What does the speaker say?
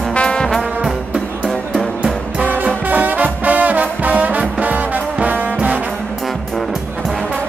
(no speech)